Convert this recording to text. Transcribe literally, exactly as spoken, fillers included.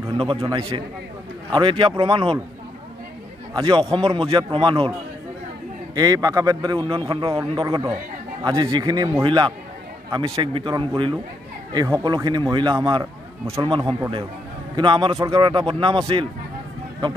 ধন্যবাদ জনাইছে। আৰু এতিয়া প্ৰমাণ হ'ল, আজি অসমৰ মজিয়াত প্ৰমাণ হ'ল, এই পাকা বেতবাৰী উন্নয়ন খণ্ডৰ অন্তৰ্গত আজি যিখিনি মহিলাক আমি চেক বিতৰণ কৰিলোঁ, এই সকলোখিনি মহিলা আমাৰ মুছলমান সম্প্ৰদায়ৰ। কিন্তু আমাৰ চৰকাৰৰ এটা বদনাম আছিল। ডক্টৰ।